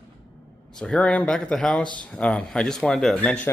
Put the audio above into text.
So here I am back at the house. I just wanted to mention